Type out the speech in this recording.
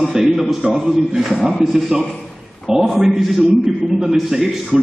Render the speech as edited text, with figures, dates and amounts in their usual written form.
Sandell noch was ganz was Interessantes. Er sagt, auch wenn dieses ungebundene Selbstkult